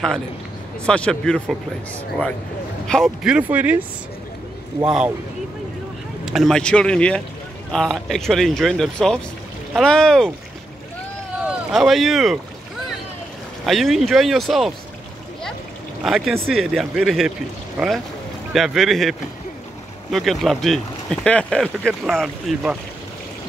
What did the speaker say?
Thailand. Such a beautiful place, right? How beautiful it is. Wow. And my children here are actually enjoying themselves. Hello. How are you? Are you enjoying yourselves? Yep. I can see it. They are very happy, right? They are very happy. Look at Love D. Look at Love, Eva.